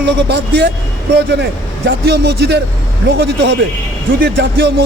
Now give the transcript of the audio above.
Logo বাদ দিয়ে প্রয়োজনে জাতীয় মসজিদের লোগো দিতে হবে। যদি জাতীয়